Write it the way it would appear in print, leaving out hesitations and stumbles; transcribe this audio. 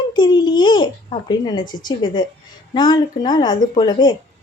தெரியலையே அப்படின்னு நினச்சிச்சு விதை. நாளுக்கு நாள் அது போலவே.